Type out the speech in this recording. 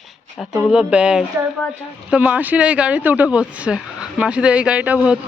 এতগুলো ব্যাগ। তো মাসির এই গাড়িতে উঠে পড়ছে, মাসিদের এই গাড়িটা ভর্তি।